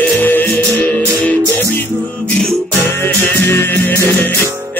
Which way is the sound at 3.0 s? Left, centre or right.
Left.